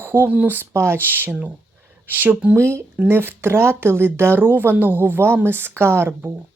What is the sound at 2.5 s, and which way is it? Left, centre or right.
Speech, right.